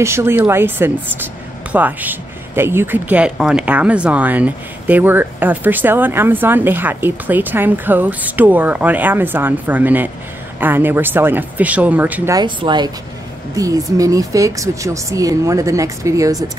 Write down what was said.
Officially licensed plush that you could get on Amazon. They were for sale on Amazon. They had a Playtime Co. store on Amazon for a minute, and they were selling official merchandise like these minifigs, which you'll see in one of the next videos that's